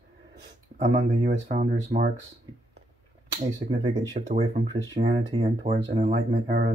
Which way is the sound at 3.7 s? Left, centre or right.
Right.